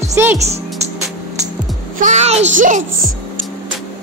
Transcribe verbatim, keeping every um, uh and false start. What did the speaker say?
Six. Five, six.